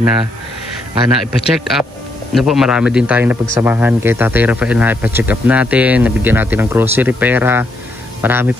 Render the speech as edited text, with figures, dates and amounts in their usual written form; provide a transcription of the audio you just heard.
Na ipa-check up. Na po, marami din tayong napagsamahan kay Tatay Rafael na ipa-check up natin, nabigyan natin ng grocery, pera. Marami.